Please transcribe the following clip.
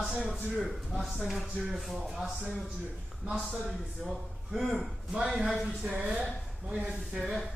真下に落ちる、真下に落ちる、そう、真下に落ちる、真下でいいですよ。うん、前に入ってきて、前に入ってきて。